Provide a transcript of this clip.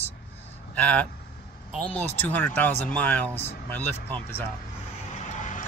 At almost 200,000 miles, my lift pump is out.